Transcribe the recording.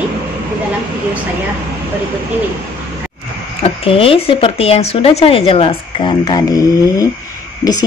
Di dalam video saya berikut ini. Oke, seperti yang sudah saya jelaskan tadi, di sini.